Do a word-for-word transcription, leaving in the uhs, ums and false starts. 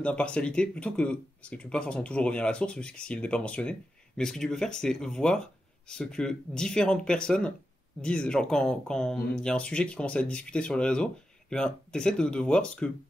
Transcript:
D'impartialité, plutôt que, parce que tu peux pas forcément toujours revenir à la source, puisque s'il n'est pas mentionné, mais ce que tu peux faire, c'est voir ce que différentes personnes disent. Genre, quand, quand Mhm. il y a un sujet qui commence à être discuté sur les réseaux, eh bien, t'essaies de, de voir ce que